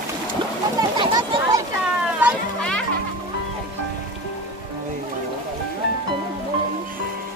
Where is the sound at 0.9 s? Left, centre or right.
Centre.